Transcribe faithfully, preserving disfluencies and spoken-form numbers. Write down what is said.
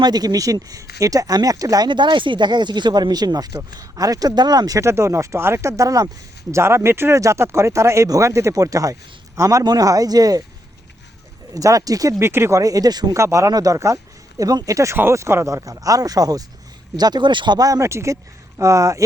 দেখি মেশিন, এটা আমি একটা লাইনে দাঁড়াইছি, দেখা গেছে কিছু পরে মেশিন নষ্ট, আরেকটা দাঁড়ালাম সেটা তো নষ্ট, আরেকটা দাঁড়ালাম। যারা মেট্রো রেলে যাতায়াত করে তারা এই ভোগান্তিতে পড়তে হয়। আমার মনে হয় যে যারা টিকিট বিক্রি করে এদের সংখ্যা বাড়ানো দরকার এবং এটা সহজ করা দরকার, আরও সহজ, যাতে করে সবাই আমরা টিকিট।